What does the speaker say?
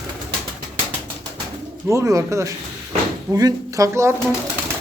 Ne oluyor arkadaş? Bugün takla atma.